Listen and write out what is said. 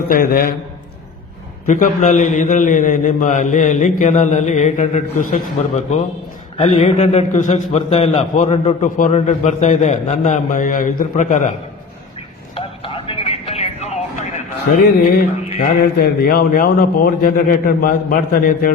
ಬರ್ತಾ ಇದೆ. ಪಿಕಪ್ನಲ್ಲಿ ಇದರಲ್ಲಿ ನಿಮ್ಮ ಲಿಂಕ್ ಕೆನಾಲ್ನಲ್ಲಿ 800 ಕ್ಯೂಸೆಕ್ಸ್ ಬರಬೇಕು. ಅಲ್ಲಿ 800 ಕ್ಯೂಸೆಕ್ಸ್ ಬರ್ತಾ ಇಲ್ಲ, 400 to 400 ಬರ್ತಾ ಇದೆ ನನ್ನ ಇದ್ರ ಪ್ರಕಾರ. ಸ್ಟಾರ್ಟಿಂಗ್ ರೀಚಲ್ಲಿ 800 ಹೋಗ್ತಾ ಇದೆ ಸರ್. ಸರಿ ರೀ, ನಾನು ಹೇಳ್ತಾ ಇದ್ದೀನಿ, ಯಾವನ ಪವರ್ ಜನರೇಟರ್ ಮಾಡ್ತಾನೆ ಅಂತ.